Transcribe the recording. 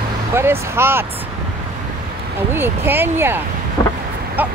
But it's hot. And we in Kenya. Oh,